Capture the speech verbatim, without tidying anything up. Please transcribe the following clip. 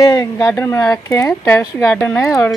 Garden बना रखे हैं, टेरेस गार्डन है और।